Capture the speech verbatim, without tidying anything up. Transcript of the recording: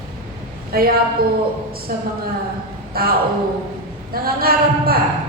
Kaya po sa mga tao nangangarap pa.